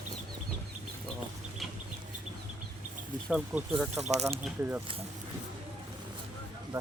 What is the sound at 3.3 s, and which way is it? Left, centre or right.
Speech, centre.